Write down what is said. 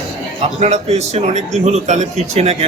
আপনারা তো এসছেন অনেক দিন হলো, তাহলে ফিরছে না কেন?